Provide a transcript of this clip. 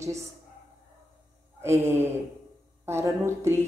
para nutrir.